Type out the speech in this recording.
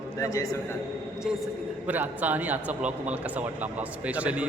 जय संविधान. जय संविधान. बरं, आजचा ब्लॉग तुम्हाला कसा वाटला? आम्हाला स्पेशली.